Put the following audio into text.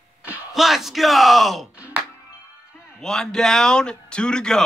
Let's go! One down, two to go.